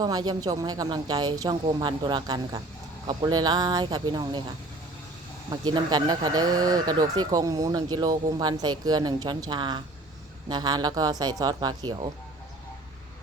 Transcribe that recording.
เข้ามาเยี่ยมชมให้กำลังใจช่องโคมพันตุลากันค่ะ ขอบคุณหลายๆค่ะพี่น้องเลยค่ะ มากินน้ำกันนะคะเด้อกระดูกซี่โครงหมู1 กิโลโคมพันใส่เกลือ1ช้อนชา นะคะ แล้วก็ใส่ซอสฝาเขียว